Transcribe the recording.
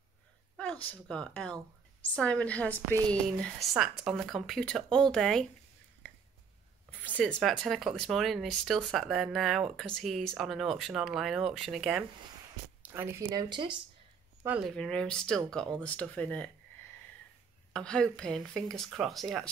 What else have I got? L. Simon has been sat on the computer all day since about 10 o'clock this morning, and he's still sat there now because he's on an auction, online auction again. And if you notice, my living room's still got all the stuff in it. I'm hoping, fingers crossed, he actually